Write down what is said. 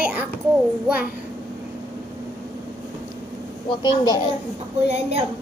Ako, wah. Walking Dead. Ako lang.